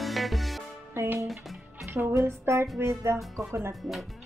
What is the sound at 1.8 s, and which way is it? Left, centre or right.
Music, right.